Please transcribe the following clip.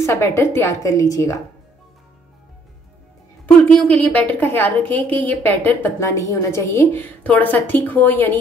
सा बैटर तैयार कर लीजिएगा। फुल्कियों के लिए बैटर का ख्याल रखें कि ये बैटर पतला नहीं होना चाहिए, थोड़ा सा थिक हो, यानी।